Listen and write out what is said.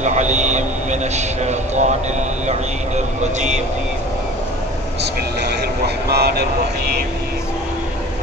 العليم من الشيطان اللعين الرجيم. بسم الله الرحمن الرحيم.